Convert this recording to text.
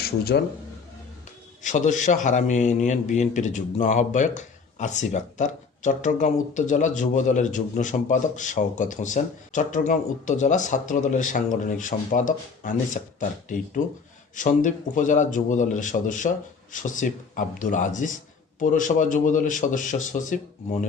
সুজন, সদস্য হারামিয়া ইউনিয়ন বিএনপির যুগ্ম আহ্বায়ক আসিফ আক্তার, চট্টগ্রাম উত্তর জেলা যুবদলের যুগ্ম সম্পাদক শওকত হোসেন, চট্টগ্রাম উত্তর জেলা ছাত্রদলের সাংগঠনিক সম্পাদক আনিস আক্তার টিটু, সন্দ্বীপ উপজেলা যুবদলের সদস্য সচিব আব্দুল আজিজ, পৌরসভা যুবদলের সদস্য সচিব মনির।